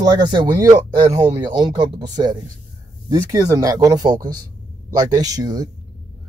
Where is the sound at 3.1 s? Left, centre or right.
Centre.